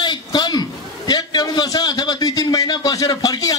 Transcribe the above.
कम 1-1.5 वर्ष अथवा 2-3 महिना बसेर फर्किहाल्छ।